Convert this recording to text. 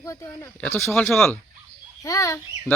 এত সকাল সকাল? হ্যাঁ।